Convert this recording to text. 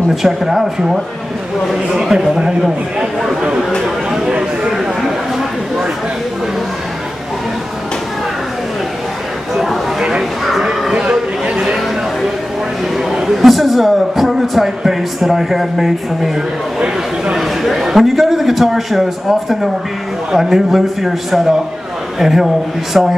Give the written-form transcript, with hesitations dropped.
To check it out if you want. Hey brother, how you doing? This is a prototype bass that I had made for me. When you go to the guitar shows, often there will be a new luthier set up and he'll be selling